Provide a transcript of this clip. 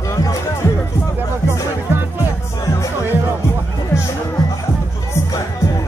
That must gonna win the contest. Go ahead on, boy.